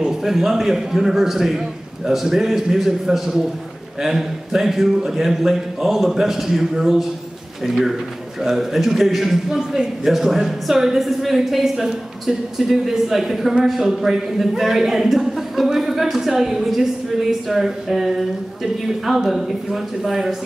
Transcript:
Finlandia University Sibelius Music Festival. And thank you again, Blink. All the best to you girls in your education. One thing. Yes, go ahead. Sorry, this is really tasteless to do this, like the commercial break in the very end. But we forgot to tell you, we just released our debut album. If you want to buy our